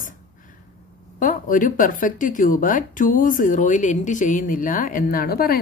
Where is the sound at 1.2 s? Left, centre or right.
Left.